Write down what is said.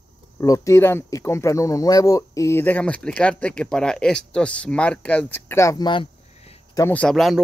Lo tiran y compran uno nuevo. Y déjame explicarte que para estas marcas Craftsman estamos hablando